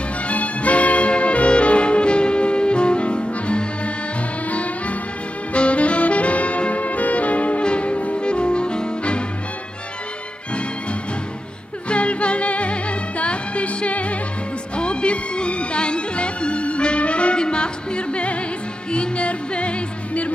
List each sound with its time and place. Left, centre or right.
0.3 s music: left
11.9 s music: left